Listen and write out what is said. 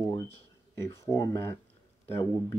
Towards a format that will be.